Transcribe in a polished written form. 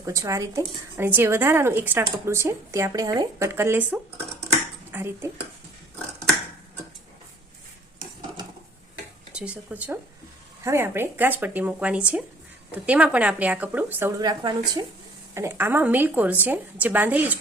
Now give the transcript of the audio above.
શકો છો આ રીતે. અને જે વધારાનું એક્સ્ટ્રા કપડું છે તે આપણે હવે કટ કરી લઈશું આ રીતે, જોઈ શકો છો. હવે આપણે ગાજપટ્ટી મૂકવાની છે, તો તેમાં પણ આપણે આ કપડું સવળું રાખવાનું છે અને આમાં મિલકોર છે જે બાંધેલી જ.